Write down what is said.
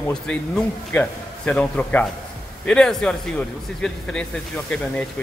Mostrei nunca serão trocadas. Beleza, senhoras e senhores? Vocês viram a diferença entre uma caminhonete com